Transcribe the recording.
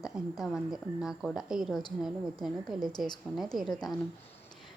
ఎంతమంది ఉన్నా కూడా ఈరోజు నేను మిత్రని పెళ్లి చేసుకునే తీరుతాను.